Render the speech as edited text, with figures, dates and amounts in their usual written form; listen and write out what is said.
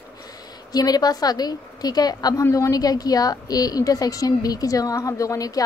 ये मेरे पास आ गई, ठीक है। अब हम लोगों ने क्या किया, A intersection B की जगह हम लोगों ने क्या